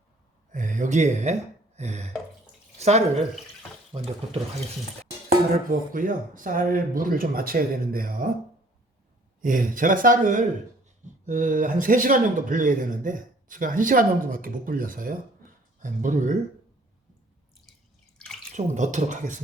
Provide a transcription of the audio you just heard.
여기에 쌀을 먼저 붓도록 하겠습니다. 쌀을 부었고요. 쌀 물을 좀 맞춰야 되는데요. 예, 제가 쌀을 한 3시간 정도 불려야 되는데 지금 1시간 정도밖에 못 불려서요. 물을 조금 넣도록 하겠습니다.